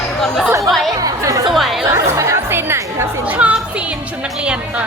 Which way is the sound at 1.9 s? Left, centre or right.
Right.